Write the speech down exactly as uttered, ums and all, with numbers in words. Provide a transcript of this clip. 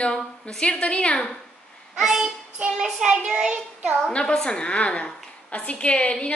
¿No es cierto, Nina? Ay, se me salió esto. No pasa nada. Así que, Nina.